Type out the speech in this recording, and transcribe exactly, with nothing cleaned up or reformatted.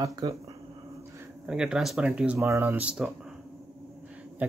ನನಗೆ transparent use ಮಾಡೋಣ ಅನಿಸ್ತು.